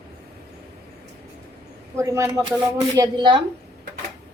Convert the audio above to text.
পরিমাণ মতো লবণ দিয়ে দিলাম।